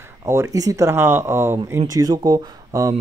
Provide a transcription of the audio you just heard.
और इसी तरह इन चीज़ों को।